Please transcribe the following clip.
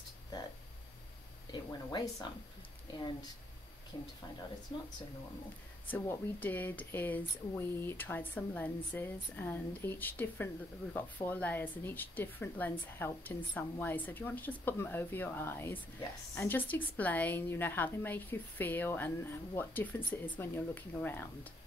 That it went away some, and came to find out it's not so normal. So what we did is we tried some lenses, and each different, we've got 4 layers, and each different lens helped in some way. So do you want to just put them over your eyes? Yes. And just explain, you know, how they make you feel and what difference it is when you're looking around.